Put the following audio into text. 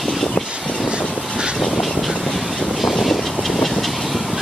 (no speech)